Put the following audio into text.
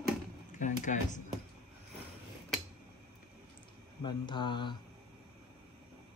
看盖子，焖它。